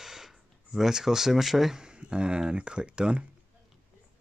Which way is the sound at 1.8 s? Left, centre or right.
Right.